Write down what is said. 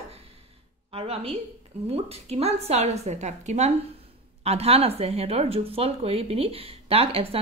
আৰু আমি মুঠ কিমান চাৰ্জ আছে, তাত কিমান আধান আছে, সিহঁতৰ যোগফল কৰি পিনি তাক।